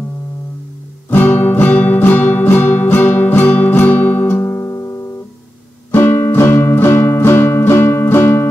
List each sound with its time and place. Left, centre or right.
1.1 s music: left